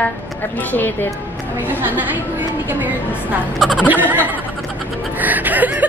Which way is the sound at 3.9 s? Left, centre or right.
Right.